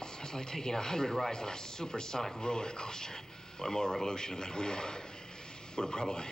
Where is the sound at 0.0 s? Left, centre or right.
Centre.